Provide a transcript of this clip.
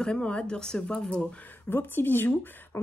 Vraiment hâte de recevoir vos petits bijoux.